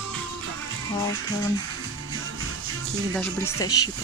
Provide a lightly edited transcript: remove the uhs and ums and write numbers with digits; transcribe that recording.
Haltern. Такие даже блестящие.